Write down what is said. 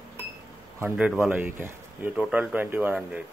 100 वाला एक है। ये टोटल 2100।